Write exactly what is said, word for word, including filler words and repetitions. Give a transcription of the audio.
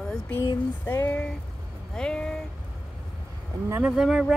Those beans there and there, and none of them are